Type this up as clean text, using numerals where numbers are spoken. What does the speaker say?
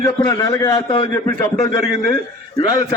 చొప్పున నెలకి వేస్తామని చెప్పి చెప్పడం జరిగింది. ఇవాళ.